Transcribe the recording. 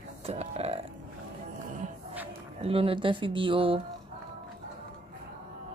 Lunod na si Dio.